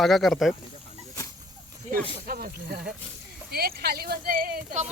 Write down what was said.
जागा करतायत. खाली.